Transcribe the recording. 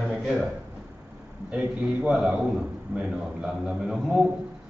Me queda x igual a 1 menos lambda menos mu.